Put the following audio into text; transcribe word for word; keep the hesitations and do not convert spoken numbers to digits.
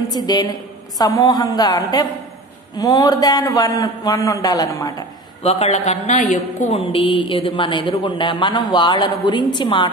దేని సమూహంగా అంటే more than one one ఉండాలన్నమాట. ఒకళ్ళకన్నా ఎక్కువ ఉండి ఎదు మన ఎదురుగుండా మనం వాళ్ళను గురించి.